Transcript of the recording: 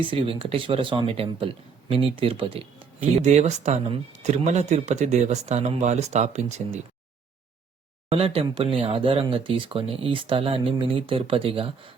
Shri Venkateswara Swamy temple, mini Tirupati. ఈ దేవస్థానం తిరుమల తిరుపతి దేవస్థానం వాళ్ళు స్థాపించింది. తిరుమల టెంపుల్ని ఆధారంగా తీసుకొని ఈ స్థలాన్ని మినీ తిరుపతిగా.